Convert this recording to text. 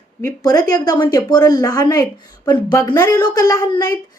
मी परत एकदा म्हणते, पोरं लहान आहेत पण बघणारे लोक लहान नाहीत.